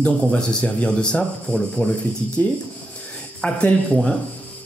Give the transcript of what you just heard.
Donc on va se servir de ça pour le critiquer, à tel point.